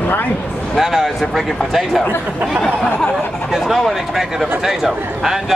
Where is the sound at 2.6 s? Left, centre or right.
Centre.